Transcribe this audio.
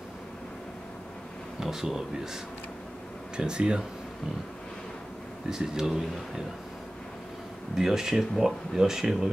Not so obvious. Can see? This is yellowing, yeah. Do you shave board? Do you shave away?